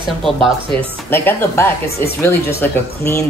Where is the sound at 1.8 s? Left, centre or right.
Left.